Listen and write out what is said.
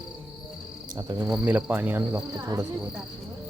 आता मी मम्मीला पाणी आणू लागतो थोडंसं वर.